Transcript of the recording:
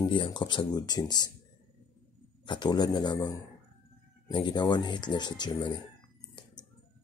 Hindi angkop sa good genes, katulad na lamang ng ginawa ni Hitler sa Germany.